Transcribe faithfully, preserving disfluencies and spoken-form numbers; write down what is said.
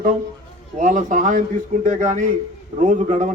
వాళ్ళ సహాయం తీసుకుంటే కానీ రోజు గడవ.